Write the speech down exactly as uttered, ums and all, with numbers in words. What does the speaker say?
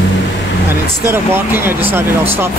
And instead of walking, I decided I'll stop.